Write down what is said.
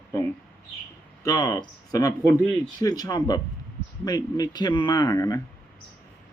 ตรง ก็สำหรับคนที่ชื่นชอบแบบ ไม่เข้มมากอะนะ